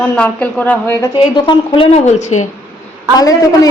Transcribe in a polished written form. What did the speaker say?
নারকেল করা হয়ে গেছে। এই দোকান খোলে না বলছে, পালের দোকানে।